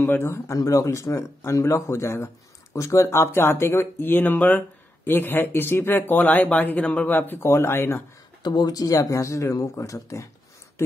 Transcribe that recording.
Number जो है unblock list में अनब्लॉक हो जाएगा। उसके बाद आप चाहते हैं कि ये नंबर एक है इसी पे कॉल आए, बाकी के नंबर पर आपकी कॉल आए ना, तो वो भी चीज़ आप यहाँ से रिमूव कर सकते हैं। तो।